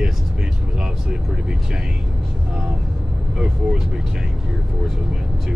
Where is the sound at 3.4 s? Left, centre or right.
Centre.